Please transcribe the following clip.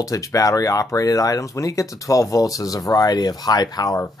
Voltage battery operated items. When you get to 12 volts, there's a variety of high power